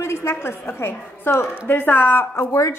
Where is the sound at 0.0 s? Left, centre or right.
Left.